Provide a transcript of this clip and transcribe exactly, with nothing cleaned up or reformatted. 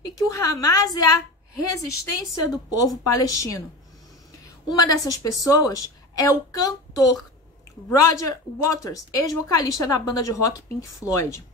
E que o Hamas é a resistência do povo palestino. Uma dessas pessoas é o cantor Roger Waters, ex-vocalista da banda de rock Pink Floyd.